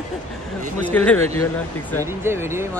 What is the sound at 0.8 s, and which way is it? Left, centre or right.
Speech, centre.